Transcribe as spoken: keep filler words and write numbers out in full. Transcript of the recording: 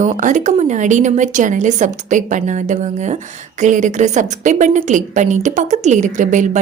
அதுக்கு முன்னாடி நம்ம சேனலை சப்ஸ்கிரைப் பண்ணாதவங்க கீழே இருக்கிற சப்ஸ்கிரைப் பண்ண கிளிக் பண்ணிட்டு பக்கத்தில் இருக்கிற பெல்.